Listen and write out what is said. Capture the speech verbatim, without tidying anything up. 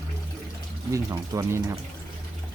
วิ่งสองตัวนี้นะครับ